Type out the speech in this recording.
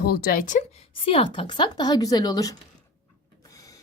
Olacağı için siyah taksak daha güzel olur.